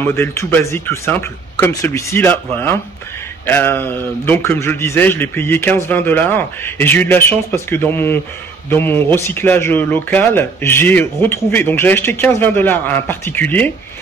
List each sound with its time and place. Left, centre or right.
0.0 s speech: centre